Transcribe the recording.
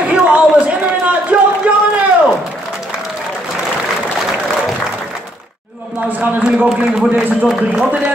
Giel Albers en de winnaar John Jongeneel. Uw applaus gaat natuurlijk ook klinken voor deze top 3. Op de derde.